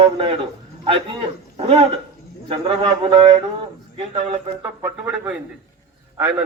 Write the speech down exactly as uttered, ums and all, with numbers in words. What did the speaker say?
నాయుడు. అది proved. Chandrababu Naidu skill development పట్టుబడిపోయింది ఆయన.